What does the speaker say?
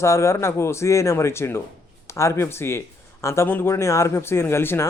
Sir గారు నాకు CI number ఇచ్చిండు, ఆర్పిఎఫ్ సిఐ. అంతకుముందు కూడా నేను ఆర్పిఎఫ్ సిఐని కలిసిన.